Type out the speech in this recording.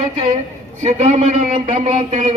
ಐತಿ, ಸಿದ್ದರಾಮಯ್ಯ ನಮ್ಮ ಬೆಂಬಲ ಅಂತ ಹೇಳಿದ್ರು.